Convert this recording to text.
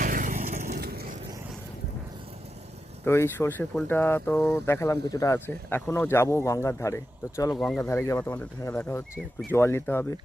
তো এই সর্ষে ফুলটা তো দেখালাম কিছুটা আছে, এখনও যাবো গঙ্গার ধারে। তো চলো গঙ্গার ধারে গিয়ে আবার তোমাদের সঙ্গে দেখা হচ্ছে। একটু জল নিতে হবে।